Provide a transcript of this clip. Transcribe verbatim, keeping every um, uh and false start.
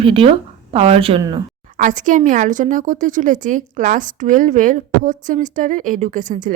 Video পাওয়ার জন্য। আজকে আমি আলোচনা করতে চলেছি ক্লাস টুয়েলভের ফোর্থ সেমিস্টারের এডুকেশন।